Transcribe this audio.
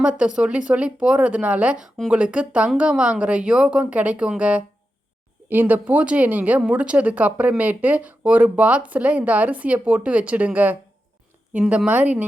நாமத்தை சொல்லி சொல்லி போடுறதுனால உங்களுக்கு தங்கம் வாங்குற யோகம் கிடைக்குங்க. இந்த பூஜையை நீங்கள் முடித்ததுக்கு அப்புறமேட்டு ஒரு பாக்ஸில் இந்த அரிசியை போட்டு வச்சிடுங்க. இந்த மாதிரி.